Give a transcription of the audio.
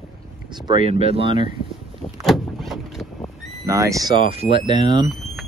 Spray and bed liner. Nice soft letdown.